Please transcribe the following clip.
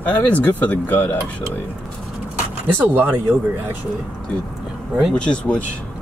I mean, it's good for the gut, actually. There's a lot of yogurt, actually. Dude. Right? Which is which?